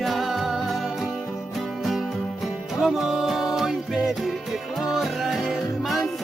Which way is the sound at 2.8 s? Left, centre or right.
Centre.